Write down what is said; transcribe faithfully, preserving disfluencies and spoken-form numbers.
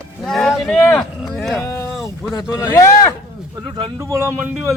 ઊભો થતો નહીં, બધું ઠંડુ બોલવા માંડ્યું.